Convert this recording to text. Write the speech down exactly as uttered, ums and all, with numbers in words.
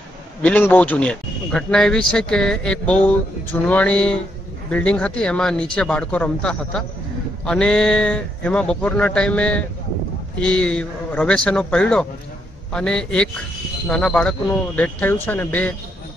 Building બહુ જૂની હતી. ઘટના એવી છે કે એક બહુ જૂનવાણી બિલ્ડિંગ હતી, એમાં નીચે બાળકો રમતા હતા અને એમાં બપોરના ટાઈમે એ રવેશેનો પડ્યો અને એક નાના બાળકનું ડેથ થયું છે અને બે.